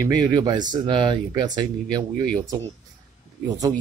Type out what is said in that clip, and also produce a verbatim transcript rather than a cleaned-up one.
你没有六百四呢，也不要乘以零点五，因为有中有中。